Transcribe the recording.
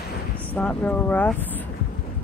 It's not real rough.